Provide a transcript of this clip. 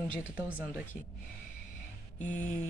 Junji Ito tá usando aqui. E